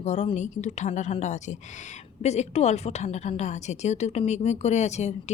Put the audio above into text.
গরম নেই, কিন্তু ঠান্ডা ঠান্ডা আছে, বেশ একটু অল্প ঠান্ডা ঠান্ডা আছে, যেহেতু একটু মেঘমেঘ করে আছে।